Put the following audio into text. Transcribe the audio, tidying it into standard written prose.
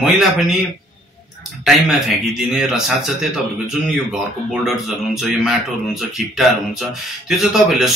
मैला पनि टाइममा फ्याँकिदिने र साथसाथै तपाईँहरूको जुन यो घरको बोल्डर्सहरू हुन्छ, यो माटोहरू हुन्छ, खिप्टाहरू हुन्छ, त्यो चाहिँ तपाईँहरूले।